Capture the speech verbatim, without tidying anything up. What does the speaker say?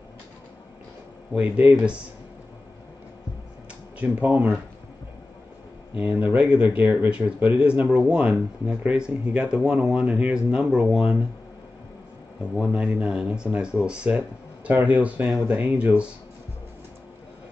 Wade Davis, Jim Palmer, and the regular Garrett Richards, but it is number one. Isn't that crazy? He got the one oh one, and here's number one of one ninety-nine. That's a nice little set. Tar Heels fan with the Angels.